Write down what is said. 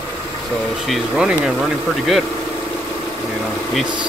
So she's running and running pretty good. You know, needs